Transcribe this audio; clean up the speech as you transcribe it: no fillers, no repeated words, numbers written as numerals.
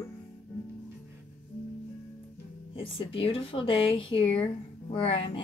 It's a beautiful day here where I'm